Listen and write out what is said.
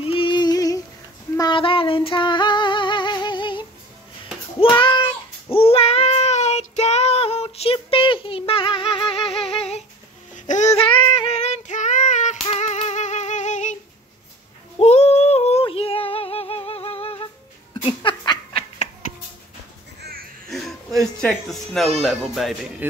Be my Valentine. Why don't you be my Valentine? Ooh, yeah. Let's check the snow level, baby.